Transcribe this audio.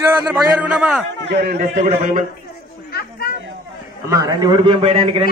అందరూ బాగా. ఇంకెవరైనా తెస్తే కూడా పోయమని. అమ్మా రండి, ఓడి బియ్యం పోయడానికి రండి.